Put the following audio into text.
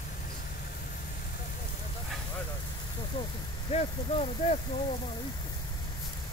To. Desno, glavno, desno, ovo malo isto.